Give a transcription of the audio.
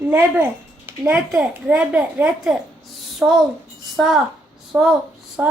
LB, LT, RB, RT, sol, sağ, sol, sağ.